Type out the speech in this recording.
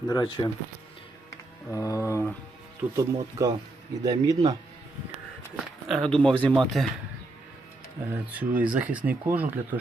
До речі, тут обмотка йде мідна. Я думав знімати цю захисний кожух для того,